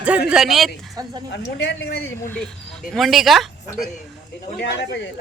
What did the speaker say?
झणझणीत. आणि मुंडी आणली का नाही त्याची मुंडी? मुंडी का? मुंडी आल्या पाहिजे.